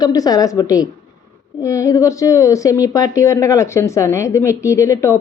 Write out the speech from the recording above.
Welcome to Sara's Boutique. ഇത് കുറച്ച് semi party വെയറിന്റെ collections ആണ്. ഇത് മെറ്റീരിയൽ ടോപ്പ്.